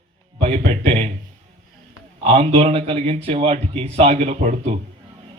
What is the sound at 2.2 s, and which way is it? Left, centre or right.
A man's voice, right.